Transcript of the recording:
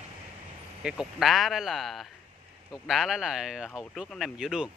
Cái cục đá đó là hồi trước nó nằm giữa đường.